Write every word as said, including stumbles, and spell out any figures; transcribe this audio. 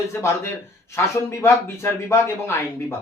রয়েছে ভারতের শাসন বিভাগ, বিচার বিভাগ এবং আইন বিভাগ।